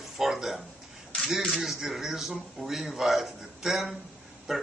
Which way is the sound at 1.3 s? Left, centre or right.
Centre.